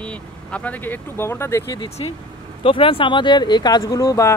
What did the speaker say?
আপনাদেরকে একটু ভবনটা দেখিয়ে দিচ্ছি। তো ফ্রেন্ডস, আমাদের এই কাজগুলো বা